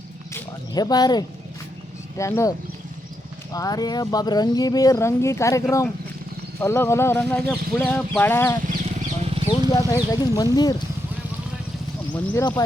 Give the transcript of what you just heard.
आणि हे पाय रे स्टँडर, अरे बाप, रंगी बेरंगी कार्यक्रम, अलग अलग रंगाच्या पुळ्या पाळ्या. आणि पाहून घ्या आता हे जागीच मंदिर, मंदिरा पाय.